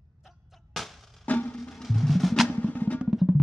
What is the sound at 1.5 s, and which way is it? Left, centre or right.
Music, centre.